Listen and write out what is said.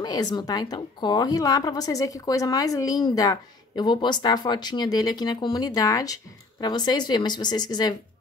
Mesmo, tá? Então, corre lá pra vocês verem que coisa mais linda. Eu vou postar a fotinha dele aqui na comunidade pra vocês verem, mas se vocês quiserem.